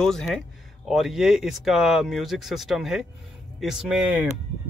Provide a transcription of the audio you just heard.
हैं और ये इसका म्यूज़िक सिस्टम है। इसमें।